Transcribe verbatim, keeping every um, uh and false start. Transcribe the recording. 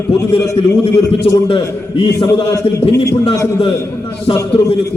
പൊതുനിരത്തിൽ ഊതി വീർപ്പിച്ചുകൊണ്ട് ഈ സമുദായത്തിൽ ഭിന്നിപ്പുണ്ടാക്കുന്നത് ശത്രുവിന്.